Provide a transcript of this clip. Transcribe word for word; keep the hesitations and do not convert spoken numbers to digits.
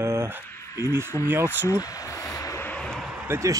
jiných umělců. Teď ještě.